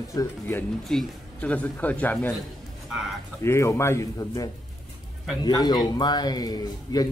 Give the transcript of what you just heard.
是原记，这个是客家面啊，也有卖云吞面，也有卖腌。